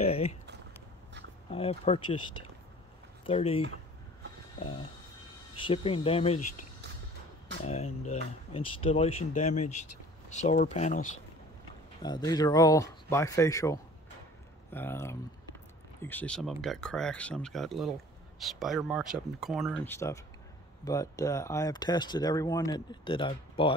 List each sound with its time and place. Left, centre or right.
0.0 s a sound: left
1.5 s speech: centre
3.3 s speech: centre
5.6 s speech: centre
7.6 s speech: left
12.0 s speech: centre